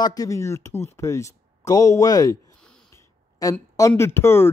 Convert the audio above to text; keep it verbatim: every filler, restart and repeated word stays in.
Not giving you your toothpaste. Go away. And undeterred.